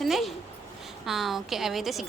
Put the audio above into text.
Okay, అవైతే 6.